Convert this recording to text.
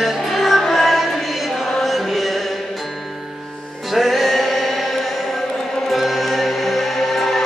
Ha perdido el bien. Se fue.